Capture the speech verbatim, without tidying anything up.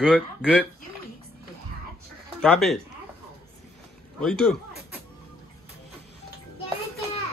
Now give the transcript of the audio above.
Good, good. Stop it. What you do?